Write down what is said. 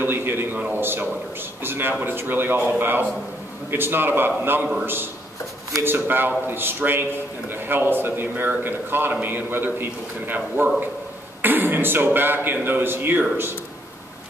Really hitting on all cylinders. Isn't that what it's really all about? It's not about numbers. It's about the strength and the health of the American economy and whether people can have work. And so back in those years,